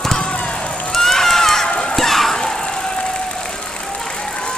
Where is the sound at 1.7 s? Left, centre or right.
Left.